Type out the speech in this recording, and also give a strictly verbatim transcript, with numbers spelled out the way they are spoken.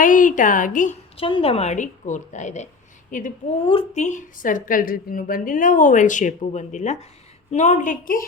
ವೈಟಾಗಿ ಚಂದ ಮಾಡಿ ಕೂರ್ತಾ ಇದೆ. ಇದು ಪೂರ್ತಿ ಸರ್ಕಲ್ ರೀತಿಯೂ ಬಂದಿಲ್ಲ, ಓವೆಲ್ ಶೇಪು ಬಂದಿಲ್ಲ, ನೋಡಲಿಕ್ಕೆ.